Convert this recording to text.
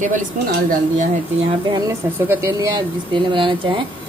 Table spoon oil डाल दिया है। तो यहाँ पे हमने सरसों का तेल लिया है, जिस तेल में बनाना चाहें।